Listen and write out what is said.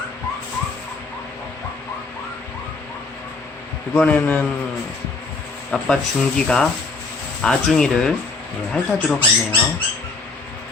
이번에는 아빠 중기가 아중이를 핥아주러 갔네요.